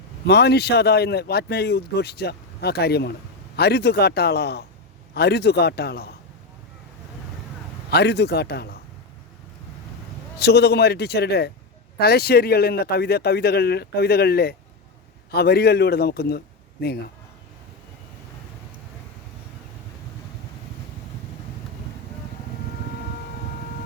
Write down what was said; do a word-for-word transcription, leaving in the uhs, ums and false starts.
മാനിഷാദ എന്ന് വാൽമീകി ഉദ്ഘോഷിച്ച ആ കാര്യമാണ്. അരുതു കാട്ടാള, അരുതു കാട്ടാള, അരുതു കാട്ടാള. സുഗതകുമാരി ടീച്ചറുടെ തലശ്ശേരികൾ എന്ന കവിത കവിതകൾ കവിതകളിലെ ആ വരികളിലൂടെ നമുക്കൊന്ന് നീങ്ങാം.